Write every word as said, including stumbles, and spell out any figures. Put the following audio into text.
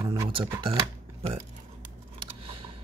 I don't know what's up with that, but.